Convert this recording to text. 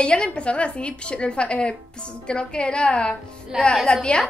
Ella le empezaron así, pues, creo que era la tía.